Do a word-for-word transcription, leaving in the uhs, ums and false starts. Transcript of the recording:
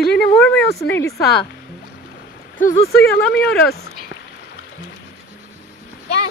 Dilini vurmuyorsun Elisa. Tuzlu su yalamıyoruz. Gel.